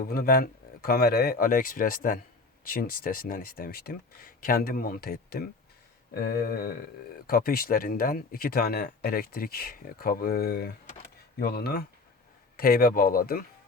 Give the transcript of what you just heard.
Bunu ben kamerayı AliExpress'ten, Çin sitesinden istemiştim. Kendim monte ettim. Kapı işlerinden iki tane elektrik kabı yolunu teybe bağladım.